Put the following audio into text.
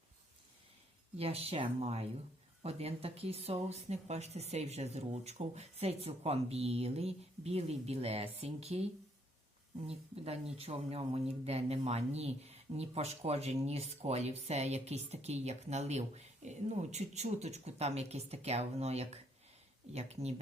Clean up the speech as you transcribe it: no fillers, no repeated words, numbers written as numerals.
Я ще маю один такий соусник, бачите, цей вже з ручкою, цей цілком білий, білий, білесенький. Нікуди нічого в ньому ніде нема, ні пошкоджень, ні сколів, все якийсь такий, як налив. Ну, чуть-чуточку там якесь таке, воно як ніби.